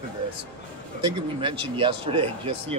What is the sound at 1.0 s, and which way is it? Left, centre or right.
Speech, centre.